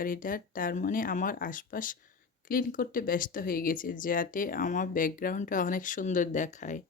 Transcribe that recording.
তার মানে আমার আশপাশ ক্লিন করতে ব্যস্ত হয়ে গেছে, যাতে আমার ব্যাকগ্রাউন্ডটা অনেক সুন্দর দেখায়।